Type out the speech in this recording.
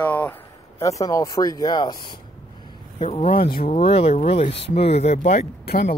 Ethanol-free gas. It runs really, really smooth. The bike kind of